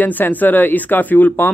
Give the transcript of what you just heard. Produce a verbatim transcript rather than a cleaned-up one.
Sensor, इसका fuel pump.